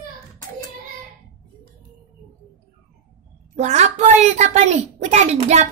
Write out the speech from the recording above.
Buat apo di tapak ni? Kita ada.